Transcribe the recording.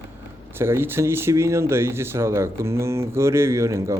제가 2022년도에 이 짓을 하다가 금융거래위원회인가.